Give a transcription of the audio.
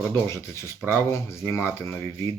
Продовжити цю справу, знімати нові відео.